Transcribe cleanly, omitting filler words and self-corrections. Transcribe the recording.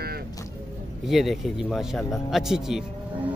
ये देखिए जी माशाल्लाह अच्छी चीज़।